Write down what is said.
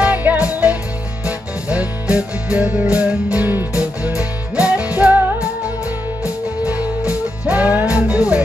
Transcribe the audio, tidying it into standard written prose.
I got lips. Let's get together and use those lips. Let's go. Time's a